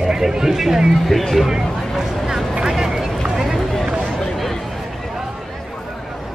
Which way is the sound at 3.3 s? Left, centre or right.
Centre.